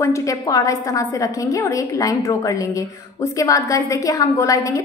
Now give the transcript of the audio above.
इंची टेप को आधा इस तरह से रखेंगे और एक लाइन ड्रॉ कर लेंगे। उसके बाद गाइस देखिए हम गोलाई देंगे।